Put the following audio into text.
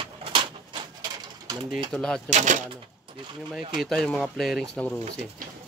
Nandito lahat yung mga ano. Dito nyo makikita yung mga flarings ng Rusi.